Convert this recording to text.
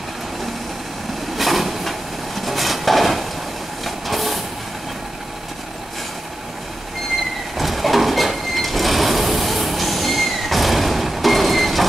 (no speech)